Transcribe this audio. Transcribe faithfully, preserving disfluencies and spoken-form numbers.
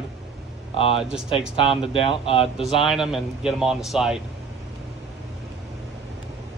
Uh, it just takes time to down, uh, design them and get them on the site.